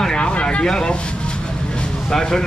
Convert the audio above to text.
尔，来鱼仔讲，来春。